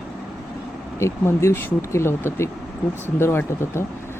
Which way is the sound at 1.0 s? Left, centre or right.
Left.